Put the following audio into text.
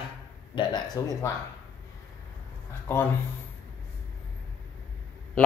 Để lại số điện thoại. Còn.